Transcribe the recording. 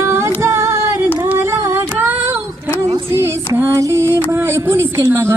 नजर नलगाऊ कान्छी सालीमा। यो कुन स्केलमा?